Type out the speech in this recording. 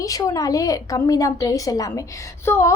மீஷோனாலே கம்மி தான் ப்ரைஸ் எல்லாமே. ஸோ.